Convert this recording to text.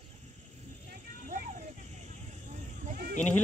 ଇନହିଲ।